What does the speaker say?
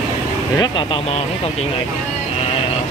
Rất là tò mò cái câu chuyện này.